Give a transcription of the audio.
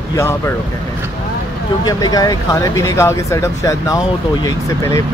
यहाँ पर रुके हैं क्योंकि हमने कहा है खाने पीने का आगे सेटअप शायद ना हो, तो यहीं से पहले।